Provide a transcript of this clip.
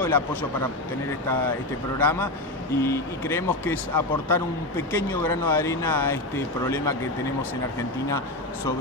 El apoyo para tener este programa y creemos que es aportar un pequeño grano de arena a este problema que tenemos en Argentina sobre.